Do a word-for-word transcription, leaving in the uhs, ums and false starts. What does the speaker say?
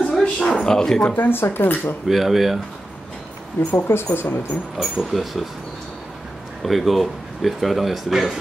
It's very short. About Ah, okay, come. ten seconds. Uh. Wait, ah, wait, ah. You focus first on the thing. I focus first. Okay, go. It fell down yesterday.